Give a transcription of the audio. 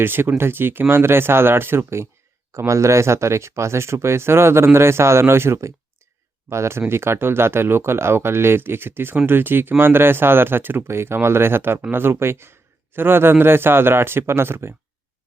150 क्विंटलची किमान दर आहे 6800 रुपये, कमाल दर आहे 7165 रुपये, सर्वसाधारण दर आहे 6900 रुपये. बाजार समिती काटोल जात आहे लोकल आवक आलेले 130 क्विंटलची किमान दर आहे 6700 रुपये, कमाल दर आहे 7050 रुपये, सर्वसाधारण दर आहे 6850 रुपये.